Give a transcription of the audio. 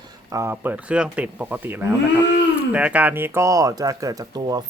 เปิดเครื่องติดปกติแล้วนะครับ แต่อาการนี้ก็จะเกิดจากตัว